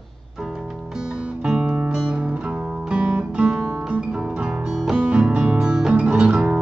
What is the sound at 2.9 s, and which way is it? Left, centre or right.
Guitar, centre.